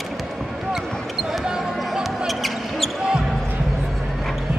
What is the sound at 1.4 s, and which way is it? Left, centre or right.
Music, centre.